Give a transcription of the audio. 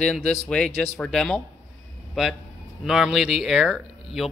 In this way just for demo, but normally the air, you'll